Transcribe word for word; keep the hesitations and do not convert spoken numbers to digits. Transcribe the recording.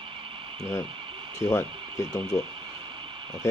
你看切换可以动作。OK。